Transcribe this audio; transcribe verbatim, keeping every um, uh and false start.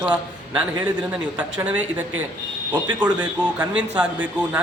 ಅಥವಾ ನಾನು ಹೇಳಿದ್ರಿಂದ ನೀವು ತಕ್ಷಣವೇ ಇದಕ್ಕೆ ಒಪ್ಪಿಕೊಳ್ಬೇಕು, ಕನ್ವಿನ್ಸ್ ಆಗಬೇಕು. ನಾನು.